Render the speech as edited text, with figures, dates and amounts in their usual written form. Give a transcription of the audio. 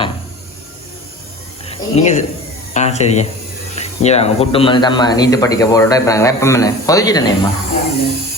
நீங்கள் சரிங்க. இங்கே வாங்க. புட்டும் வந்து அம்மா நீத்து படிக்க போகிறோட இப்போ நாங்கள் வெப்பம் என்ன கொதிச்சிட்டேனேம்மா.